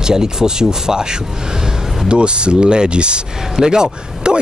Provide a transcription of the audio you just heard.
Que é ali que fosse o facho dos LEDs. Legal? Então é